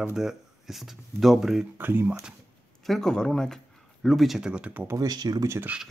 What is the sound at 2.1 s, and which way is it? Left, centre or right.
Speech, centre.